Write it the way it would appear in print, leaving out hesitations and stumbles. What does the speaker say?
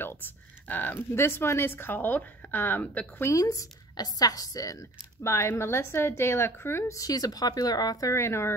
This one is called The Queen's Assassin by Melissa de la Cruz. She's a popular author in our